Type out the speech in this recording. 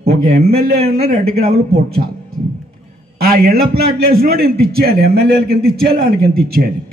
ఒక ఎమ్మెల్యే ఉన్న red gravel పూడ్చాలి. ఆ ఇళ్ల ప్లాట్లు వేసినోడు ఇంత ఇచ్చేయాలి, ఎమ్మెల్యేలకి ఇంత ఇచ్చేయాలి, వాళ్ళకి ఇంత ఇచ్చేయాలి.